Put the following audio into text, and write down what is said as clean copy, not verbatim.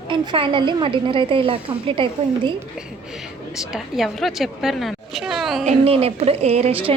And finally మా dinner అయితే ఇలా కంప్లీట్ అయిపోయింది. ఎవరో చెప్పారు నాన్న. అండ్ నేను ఎప్పుడు ఏ రెస్టారెంట్.